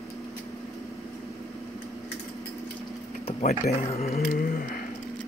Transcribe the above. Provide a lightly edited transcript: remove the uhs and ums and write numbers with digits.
Get the white down.